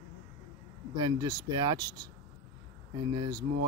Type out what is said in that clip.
Been dispatched, and there's more